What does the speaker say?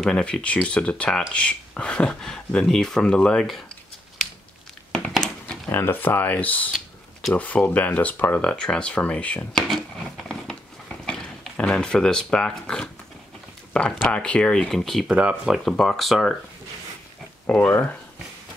Even if you choose to detach the knee from the leg, and the thighs do a full bend as part of that transformation. And then for this backpack here, you can keep it up like the box art, or